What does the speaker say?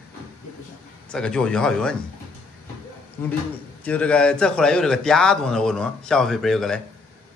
也不行。这个脚越好用你，你就这个，这后来有这个电动的我中，小费不有个嘞。